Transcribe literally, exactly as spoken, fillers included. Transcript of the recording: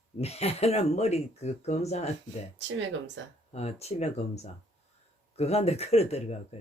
내는 머리 그 검사하는데. 치매 검사. 어, 치매 검사. 그거 한데 걸어 들어가. 그래.